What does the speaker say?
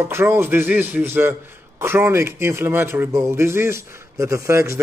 Crohn's disease is a chronic inflammatory bowel disease that affects the